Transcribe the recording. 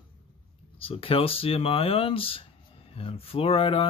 So calcium ions and fluoride